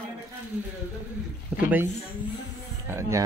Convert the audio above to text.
Okay, bye. ഞാൻ.